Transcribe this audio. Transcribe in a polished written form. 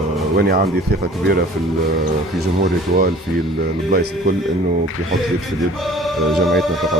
واني عندي ثقة كبيرة في جمهور l'Étoile في البلايص الكل، انه كي يحط اليد في اليد جمعيتنا تقعد.